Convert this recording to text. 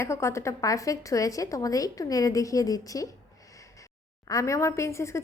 দেখো কতটা পারফেক্ট হয়েছে, তোমাদের একটু নেড়ে দেখিয়ে দিচ্ছি। আমি আমার প্রিন্সেসকে।